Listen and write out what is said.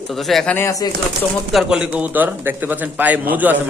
তো দর্শক, এখানে আছে একটা চমৎকার কোয়ালিটি কবুতর, দেখতে পাচ্ছেন পায়ে মোজো আছে।